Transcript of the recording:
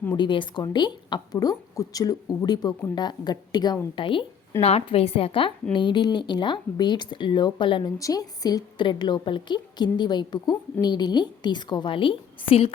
ముడి వేసుకోండి. అప్పుడు కుచ్చులు ఊడిపోకుండా గట్టిగా ఉంటాయి. నాట్ వేశాక నీడిల్ని ఇలా బీడ్స్ లోపల నుంచి సిల్క్ థ్రెడ్ లోపలికి కింది వైపుకు నీడిల్ని తీసుకోవాలి. సిల్క్.